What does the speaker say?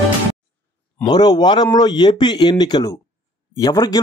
మరో వారంలో ఏపీ ఎన్నికలు, ఎవరు?